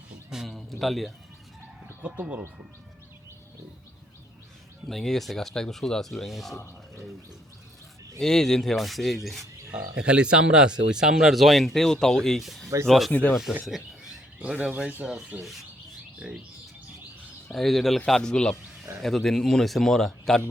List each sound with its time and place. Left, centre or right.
0.3 s a sound: centre
2.0 s speech: centre
4.9 s speech: centre
8.2 s speech: centre
9.7 s speech: centre
13.1 s speech: left
13.7 s a sound: centre
14.6 s speech: centre
15.4 s speech: centre
17.5 s speech: centre